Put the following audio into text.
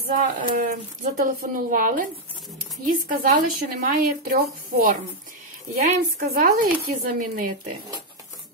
Зателефонували і сказали, що немає трьох форм. Я їм сказала, які замінити.